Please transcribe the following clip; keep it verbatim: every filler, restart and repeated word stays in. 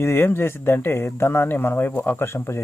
ఇది ఏం చేసిద్దంటే ధనాన్ని మన వైపు ఆకర్షింపజే.